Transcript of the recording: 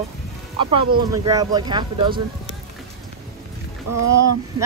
I'll probably only grab like half a dozen.